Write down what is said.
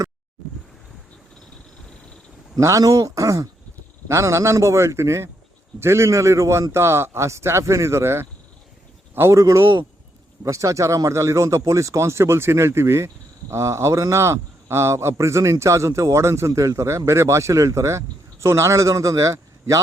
ನಾನು ನನ್ನ ಅನುಭವ ಹೇಳ್ತೀನಿ. ಜೈಲಿನಲ್ಲಿರುವಂಥ ಆ ಸ್ಟಾಫ್ ಏನಿದ್ದಾರೆ, ಅವರುಗಳು ಭ್ರಷ್ಟಾಚಾರ ಮಾಡ್ತಾರೆ. ಅಲ್ಲಿರುವಂಥ ಪೊಲೀಸ್ ಕಾನ್ಸ್ಟೇಬಲ್ಸ್ ಏನು ಹೇಳ್ತೀವಿ, ಅವರನ್ನು ಪ್ರಿಸನ್ ಇನ್ಚಾರ್ಜ್ ಅಂತ, ವಾರ್ಡನ್ಸ್ ಅಂತ ಹೇಳ್ತಾರೆ, ಬೇರೆ ಭಾಷೆಯಲ್ಲಿ ಹೇಳ್ತಾರೆ. ಸೊ ನಾನು ಹೇಳೋದು ಅಂತಂದರೆ.